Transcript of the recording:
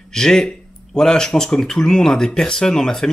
J'ai, voilà, je pense comme tout le monde, hein, des personnes dans ma famille.